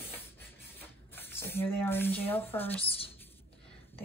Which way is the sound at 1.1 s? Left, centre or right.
Centre.